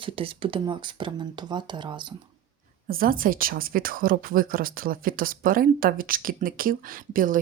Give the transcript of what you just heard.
Будемо експериментувати разом. За цей час від хвороб використала фітоспорин та від шкідників.